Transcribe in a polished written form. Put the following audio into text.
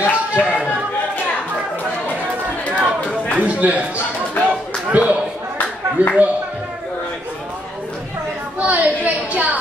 Next challenge. Who's next? Bill, you're up. What a great job.